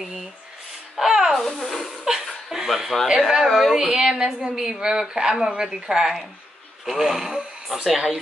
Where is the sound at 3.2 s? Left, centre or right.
Centre.